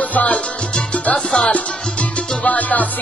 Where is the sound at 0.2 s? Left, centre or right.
Left.